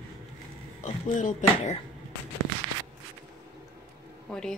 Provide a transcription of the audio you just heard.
A little better. What do you